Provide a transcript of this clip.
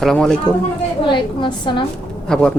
আসসালামু আলাইকুম। ওয়ালাইকুম আসসালাম। আপু, আপনার